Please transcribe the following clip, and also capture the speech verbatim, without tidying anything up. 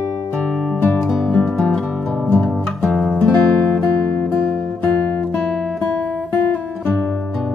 (no speech)